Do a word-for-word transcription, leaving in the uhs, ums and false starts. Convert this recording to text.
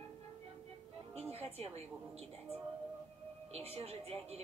И не хотела его покидать. И все же Дягилев.